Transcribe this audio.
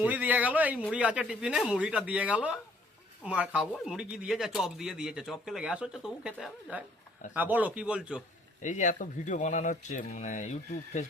মুড়ি দিয়ে গেল, এই মুড়ি আছে টিফিনে, মুড়িটা দিয়ে গেল, মা খাবো। মুড়ি কি দিয়েছে? চপ দিয়ে দিয়েছে। চপ খেলে গ্যাস হচ্ছে, তবু খেতে হবে। যাই। হ্যাঁ বলো, কি বলছো? এই যে এত ভিডিও বানানো হচ্ছে, মানে ইউটিউব।